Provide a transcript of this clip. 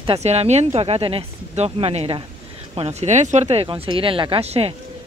Estacionamiento, acá tenés dos maneras. Bueno, si tenés suerte de conseguir en la calle,